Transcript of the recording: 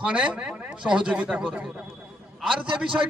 ওখানে সহযোগিতা করবে। আর যে বিষয়।